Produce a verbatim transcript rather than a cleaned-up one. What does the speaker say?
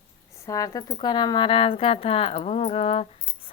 सार्थ तुकाराम महाराज गाथा अभंग.